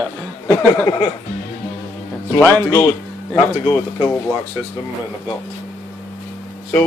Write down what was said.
So we'll have to go with the pillow block system and the belt. So.